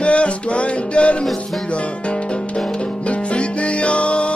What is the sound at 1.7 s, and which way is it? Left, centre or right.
Music, left.